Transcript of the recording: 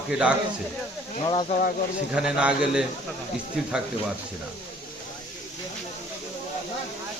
ডাকছে, সেখানে না গেলে স্থির থাকতে পারছে না।